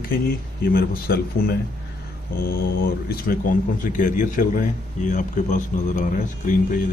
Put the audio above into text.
देखें जी, ये मेरे पास सेलफोन है और इसमें कौन कौन से कैरियर चल रहे हैं ये आपके पास नज़र आ रहा है स्क्रीन पे। ये।